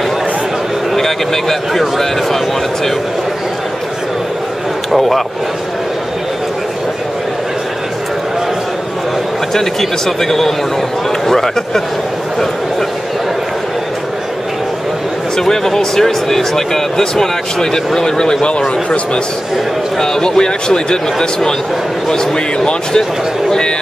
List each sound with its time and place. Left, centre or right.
0.9 s speech: centre
4.9 s speech: centre
9.5 s speech: centre
11.2 s a sound: centre
15.5 s speech: centre
20.0 s speech: left